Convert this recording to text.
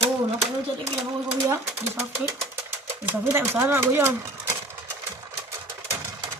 Oh, nampaknya macam dia yang goyang. Di Safik. Di Safik tak besar nak goyang.